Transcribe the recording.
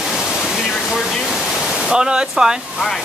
You gonna record you? Oh no, it's fine. All right.